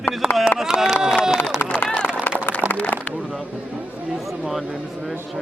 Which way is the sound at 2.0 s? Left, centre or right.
Left.